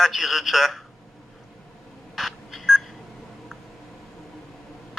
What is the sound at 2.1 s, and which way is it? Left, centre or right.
Telephone dialing, centre.